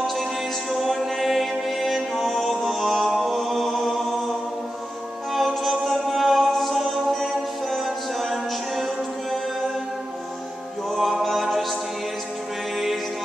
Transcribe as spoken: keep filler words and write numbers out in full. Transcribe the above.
Exalted is your name in all the world. Out of the mouths of infants and children, your majesty is praised.